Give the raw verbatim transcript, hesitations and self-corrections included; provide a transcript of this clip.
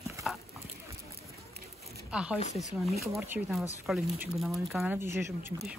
Ahoj, z tej strony Miko Morci, witam was w kolejnym odcinku na moim kanale. W dzisiejszym odcinku.